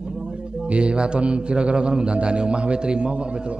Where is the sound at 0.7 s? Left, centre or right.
Right.